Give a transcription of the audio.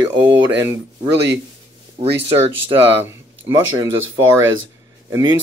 Old and really researched mushrooms as far as immune.